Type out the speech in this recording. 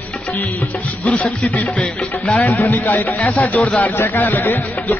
कि गुरु शक्तिपीठ पे नारायण ध्वनि का एक ऐसा जोरदार जयकारा लगे जो।